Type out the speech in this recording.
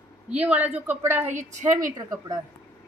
ये वाला जो कपड़ा है ये 6 मीटर कपड़ा है।